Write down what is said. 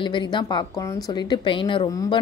Delivery தான் பார்க்கணும்னு சொல்லிட்டு பெயினை ரொம்ப.